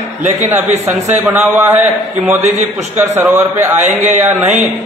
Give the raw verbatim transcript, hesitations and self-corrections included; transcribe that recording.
लेकिन अभी संशय बना हुआ है कि मोदी जी पुष्कर सरोवर पे आएंगे या नहीं।